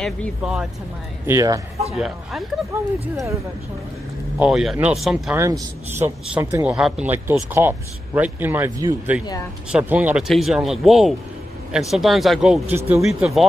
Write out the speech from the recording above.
Every VOD to my channel. I'm gonna probably do that eventually. Oh yeah, no, sometimes something will happen, like those cops, right in my view. They start pulling out a taser. I'm like, whoa. And sometimes I go, just delete the VOD.